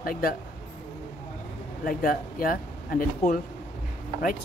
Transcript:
Like that, yeah, and then pull, right?